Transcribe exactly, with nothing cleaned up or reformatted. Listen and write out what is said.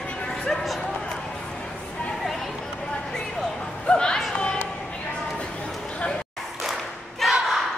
Good job. Get ready. Cradle. Smile.